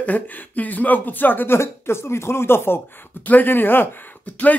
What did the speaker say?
بيسمعوك بتصيح قصدهم يدخلوا يضفوك. بتلاقيني ها بتلاقي.